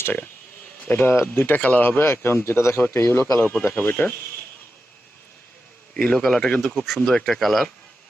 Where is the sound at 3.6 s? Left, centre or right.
Left.